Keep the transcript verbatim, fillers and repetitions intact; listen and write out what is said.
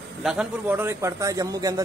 Lakhanpur border एक पड़ता है जम्मू के अंदर।